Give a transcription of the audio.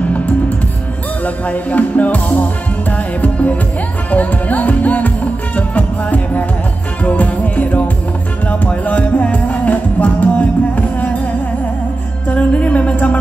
แล้วใครกันนอได้พบเห็นโอมกันเย็นจนต้องพ่ายแพ้ลงให้ลงเราปล่อยลอยแพ้ฝากลอยแพ้ จะเรื่องนี้ไม่จำ